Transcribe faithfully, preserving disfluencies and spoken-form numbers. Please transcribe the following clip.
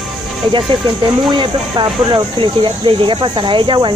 Ella se siente muy preocupada por lo que le, le llegue a pasar a ella o al